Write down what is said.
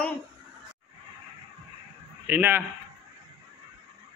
Ina.